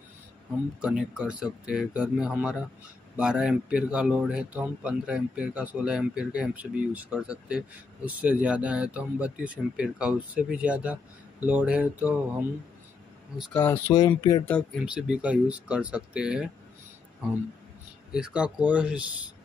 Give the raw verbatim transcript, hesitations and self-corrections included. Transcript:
हम कनेक्ट कर सकते हैं। घर में हमारा बारह एम्पियर का लोड है तो हम पंद्रह एम्पियर का, सोलह एम्पियर का M C B use कर सकते हैं। उससे ज़्यादा है तो हम बत्तीस एम्पियर का, उससे भी ज़्यादा लोड है तो हम उसका सौ एम्पियर तक M C B का यूज़ कर सकते हैं हम। इसका कॉस्ट।